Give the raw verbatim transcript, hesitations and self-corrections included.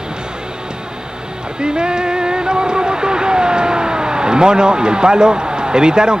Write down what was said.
Artime, Navarro Montoya. El mono y el palo evitaron.